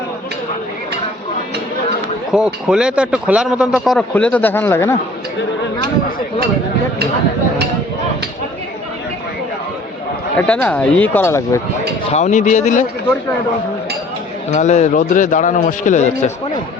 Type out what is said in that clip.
খুলে তো একটু খোলার মতন তো করো, খুলে তো দেখান লাগে না। এটা না ই করা লাগবে, ছাউনি দিয়ে দিলে, নাহলে রোদ্রে দাঁড়ানো মুশকিল হয়ে যাচ্ছে।